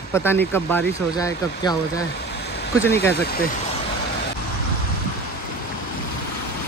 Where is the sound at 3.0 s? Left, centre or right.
Left.